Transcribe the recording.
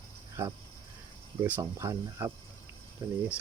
ครับ เบอร์ 2,000 นะครับ ตัวนี้